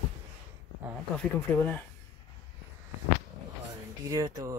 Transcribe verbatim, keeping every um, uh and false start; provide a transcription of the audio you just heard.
हाँ, काफ़ी कंफर्टेबल है। और इंटीरियर तो।